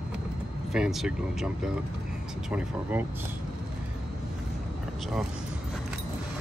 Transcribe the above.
Fan signal jumped out to 24 volts. Power's off.